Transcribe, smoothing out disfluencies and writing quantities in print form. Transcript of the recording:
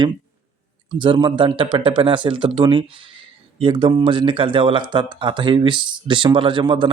जर मतदान टप्प्याटप्प्याने असेल तर दोन्ही एकदम म्हणजे निकाल द्यावं लागतात. आता हे 20 डिसेंबरला जे मतदान.